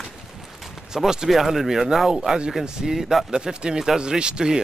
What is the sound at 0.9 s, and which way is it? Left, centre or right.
Speech, centre.